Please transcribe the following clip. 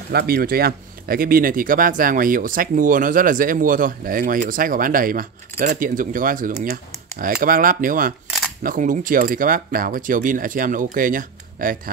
Lắp pin vào cho em. Đấy, cái pin này thì các bác ra ngoài hiệu sách mua nó rất là dễ mua thôi. Đấy, ngoài hiệu sách có bán đầy mà, rất là tiện dụng cho các bác sử dụng nhá. Đấy, các bác lắp nếu mà nó không đúng chiều thì các bác đảo cái chiều pin lại cho em là ok nhá. Đây, tháo.